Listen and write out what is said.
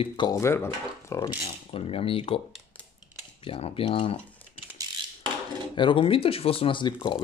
Cover, vabbè, proviamo con il mio amico, piano piano. Ero convinto ci fosse una slipcover.